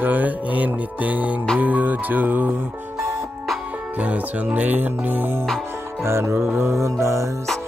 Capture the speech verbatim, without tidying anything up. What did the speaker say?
Anything you do, 'cause you need me, I realize.